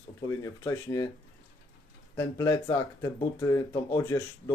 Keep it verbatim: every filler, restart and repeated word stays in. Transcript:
Odpowiednio wcześnie. Ten plecak, te buty, tą odzież do